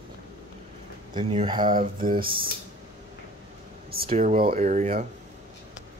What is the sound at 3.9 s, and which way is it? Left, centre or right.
Speech, right.